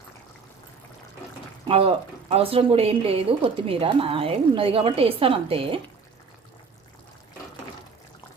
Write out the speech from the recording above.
అవసరం కూడా ఏం లేదు. కొత్తిమీర నా ఉన్నది కాబట్టి వేస్తాను అంతే.